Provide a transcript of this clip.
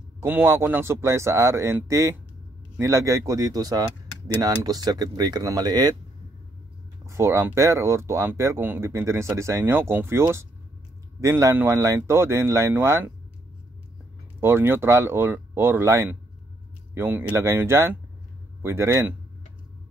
Kumuha ko ng supply sa RNT, nilagay ko dito sa dinaan ko sa circuit breaker na maliit, 4 ampere or 2 ampere kung depende rin sa design nyo, kung fuse. Then line 1, line 2, then line 1 or neutral or line. Yung ilagay nyo dyan, pwede rin.